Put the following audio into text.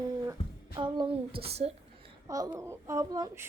Ablamın odası. Ablam.